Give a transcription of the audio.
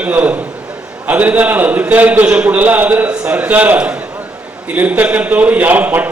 ಅದರಿಂದ ನಾನು ಅಧಿಕಾರಿ ದೋಷ ಕೊಡಲ್ಲ, ಆದರೆ ಸರ್ಕಾರ ಇಲ್ಲಿರ್ತಕ್ಕಂಥವ್ರು ಯಾವ ಮಟ್ಟ.